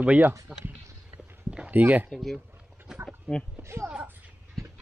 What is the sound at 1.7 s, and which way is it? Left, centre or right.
Speech, right.